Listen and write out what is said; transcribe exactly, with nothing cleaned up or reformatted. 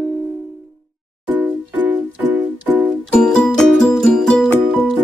(no speech)